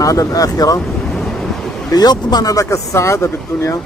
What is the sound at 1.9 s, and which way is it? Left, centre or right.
Speech, left.